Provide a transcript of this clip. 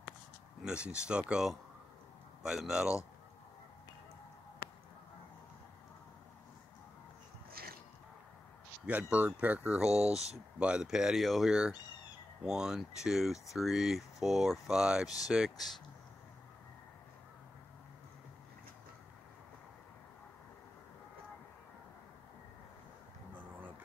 Missing stucco by the metal. We got bird pecker holes by the patio here. 1, 2, 3, 4, 5, 6. Another one up.